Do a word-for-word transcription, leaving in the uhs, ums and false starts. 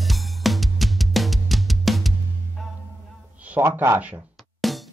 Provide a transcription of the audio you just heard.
Só a caixa.